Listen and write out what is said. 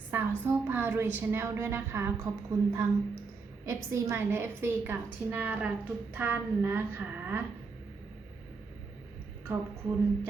สาวโซ่พารวย Channel ด้วยนะคะ ขอบคุณทาง FC ใหม่และ FC เก่าที่น่ารักทุกท่านนะคะ ขอบคุณ